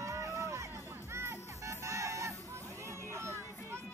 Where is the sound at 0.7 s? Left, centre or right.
Right.